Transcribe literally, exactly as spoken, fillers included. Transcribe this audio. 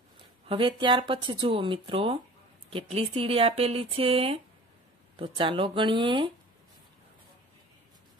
હવે ત્યાર પછી જુઓ મિત્રો, કેટલી સીડી આપેલી છે? તો ચાલો ગણીએ.